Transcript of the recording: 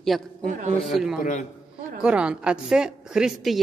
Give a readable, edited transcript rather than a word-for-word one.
Як у мусульман? Коран. Коран. А це християн.